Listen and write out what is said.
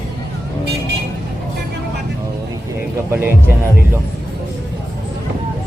Oh, Ortega Valencia na relo.